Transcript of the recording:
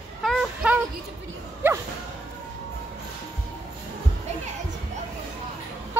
Her. YouTube video? Yeah. Make it as.